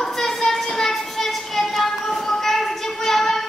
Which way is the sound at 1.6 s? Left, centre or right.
Centre.